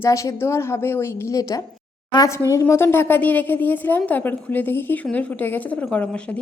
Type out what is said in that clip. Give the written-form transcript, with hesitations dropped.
যা সেদ্ধ আর হবে ওই গিলেটা। 5 মিনিট মতন ঢাকা দিয়ে রেখে দিয়েছিলাম, তারপর খুলে দেখি কি সুন্দর ফুটে গেছে। তারপর গরম মশলা দিয়ে।